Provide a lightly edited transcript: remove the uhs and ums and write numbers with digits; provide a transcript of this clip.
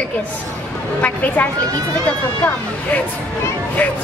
Circus. Maar ik weet eigenlijk niet of ik dat wel kan.